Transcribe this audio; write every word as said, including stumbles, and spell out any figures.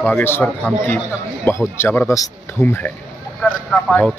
बागेश्वर धाम की बहुत ज़बरदस्त धूम है, बहुत।